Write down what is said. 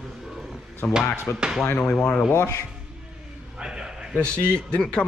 Some wax, but the client only wanted a wash. This seat didn't come